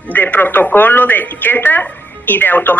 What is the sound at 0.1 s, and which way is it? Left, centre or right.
Speech, left.